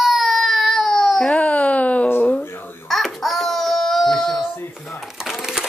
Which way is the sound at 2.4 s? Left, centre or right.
Left.